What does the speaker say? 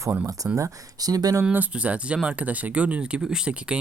Formatında. Şimdi ben onu nasıl düzelteceğim arkadaşlar? Gördüğünüz gibi 3 dakika.